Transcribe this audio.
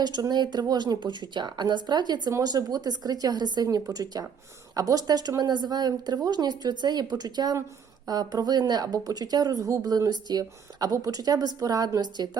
Що в неї тривожні почуття, а насправді це може бути скриті агресивні почуття. Або ж те, що ми називаємо тривожністю, це є почуття провини, або почуття розгубленості, або почуття безпорадності.